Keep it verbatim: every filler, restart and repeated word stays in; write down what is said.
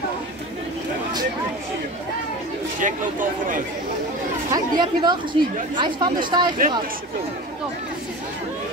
Jack loopt al vooruit. Hij, die heb je wel gezien. Hij is van de steiger af. Top.